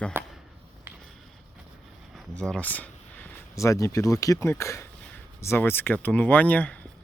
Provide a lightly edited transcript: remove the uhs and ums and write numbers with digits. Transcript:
Зараз задній підлокітник, заводське тонування.